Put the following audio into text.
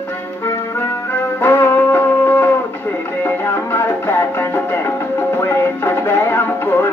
ও ছেলে আমার প্যাটার্ন হয়েছে ব্যায়াম।